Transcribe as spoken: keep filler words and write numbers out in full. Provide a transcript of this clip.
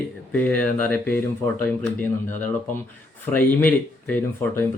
പേ- എന്താ പറയുക, പേരും ഫോട്ടോയും പ്രിൻറ്റ് ചെയ്യുന്നുണ്ട്. അതോടൊപ്പം ഫ്രെയിമിൽ പേരും ഫോട്ടോയും.